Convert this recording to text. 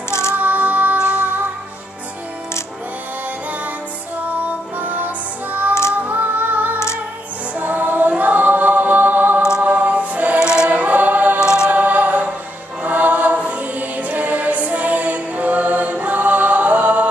Gone to bed and so must I. So long, farewell, auf Wiedersehen, good night.